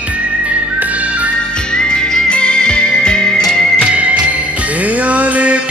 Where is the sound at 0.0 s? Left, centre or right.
Right.